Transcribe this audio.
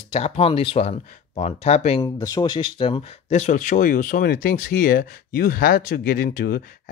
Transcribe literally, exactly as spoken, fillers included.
Tap on this one. Upon tapping the show system, this will show you so many things here you have to get into.